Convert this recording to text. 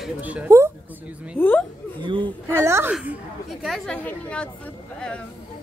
Who? Excuse me. Who? You. Hello? You guys are hanging out with.